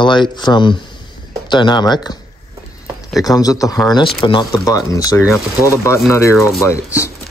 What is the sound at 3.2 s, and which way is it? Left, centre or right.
Speech, centre.